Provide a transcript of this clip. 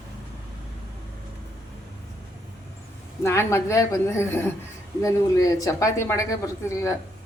ನಾನು ಮದುವೆ ಬಂದಾಗ ನನಗೆ ಚಪಾತಿ ಮಾಡೋಕ್ಕೆ ಬರ್ತಿರ್ಲಿಲ್ಲ.